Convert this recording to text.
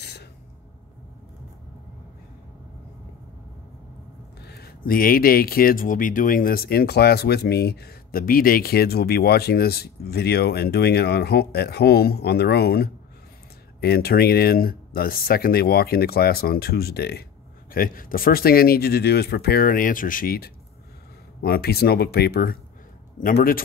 The A-Day kids will be doing this in class with me. The B-Day kids will be watching this video and doing it at home on their own and turning it in the second they walk into class on Tuesday. Okay. The first thing I need you to do is prepare an answer sheet on a piece of notebook paper, number to